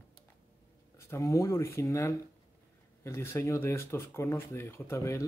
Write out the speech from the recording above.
Está muy original el diseño de estos conos de JBL.